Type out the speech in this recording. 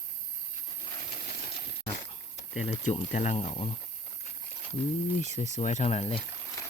ครับ แต่ละจุ่มแต่ละเหงาเนาะ อุ้ย สวยๆ ทั้งนั้นเลย